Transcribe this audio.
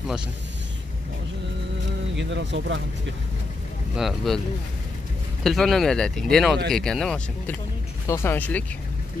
Mashina. Mashina General Sobiraxmovniki. Ha, bo'ldi. Telefon nomerini ayting. Denovniki ekanda mashina. 93lik.